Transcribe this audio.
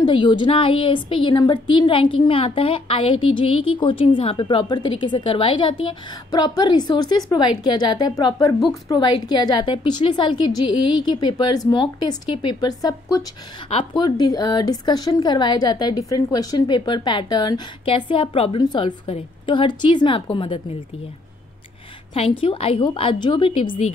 The योजना IAS पे ये नंबर 3 रैंकिंग में आता है। IIT JEE की कोचिंग्स यहाँ पे प्रॉपर तरीके से करवाई जाती हैं, proper resources provide किया जाता है, proper books provide किया जाता है। पिछले साल के JEE के papers, mock test के पेपर्स, सब कुछ आपको डिस्कशन करवाया जाता है, different question paper pattern, कैसे आप प्रॉब्लम सॉल्व करें, तो हर चीज़ में आपको मदद मिलती है। Thank you. I hope आज जो भी टिप्स दी।